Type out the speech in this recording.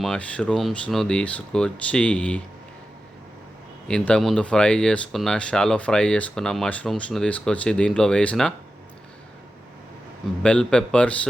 మష్రూమ్స్ను తీసుకొచ్చి, ఇంతకుముందు ఫ్రై చేసుకున్న, షాలో ఫ్రై చేసుకున్న మష్రూమ్స్ను తీసుకొచ్చి దీంట్లో వేసిన బెల్ పెప్పర్స్.